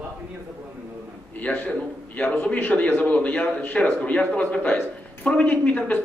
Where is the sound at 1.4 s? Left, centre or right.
Left.